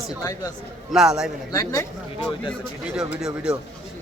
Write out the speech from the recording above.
না, লাইভে না, video video video.